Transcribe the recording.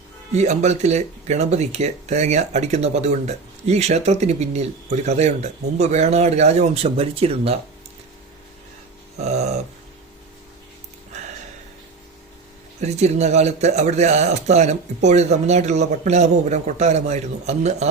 ഈ അമ്പലത്തിലെ ഗണപതിക്ക് തേങ്ങ അടിക്കുന്ന പതിവുണ്ട്. ഈ ക്ഷേത്രത്തിന് പിന്നിൽ ഒരു കഥയുണ്ട്. മുമ്പ് വേണാട് രാജവംശം ഭരിച്ചിരുന്ന കാലത്ത് അവരുടെ ആസ്ഥാനം ഇപ്പോഴത്തെ തമിഴ്നാട്ടിലുള്ള പത്മനാഭപുരം കൊട്ടാരമായിരുന്നു. അന്ന് ആ